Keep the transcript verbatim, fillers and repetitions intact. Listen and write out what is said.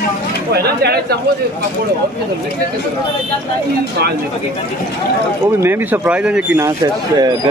वो भी मैं भी सरप्राइज हाँ जी कि ना।